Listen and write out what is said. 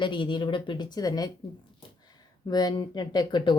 രീതിയിൽ ഇവിടെ പിടിച്ച് തന്നെ ടെക്കിട്ട്.